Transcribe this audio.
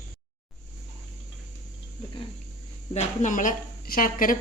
ഇതാ നമ്മളെ ശർക്കര.